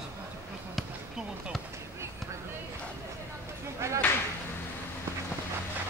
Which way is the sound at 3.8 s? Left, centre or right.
Right.